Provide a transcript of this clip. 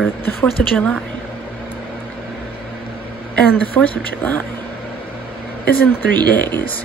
The 4th of July. And the 4th of July is in 3 days.